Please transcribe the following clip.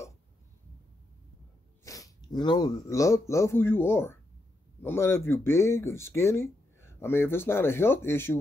You know, love who you are. No matter if you're big or skinny. I mean, if it's not a health issue,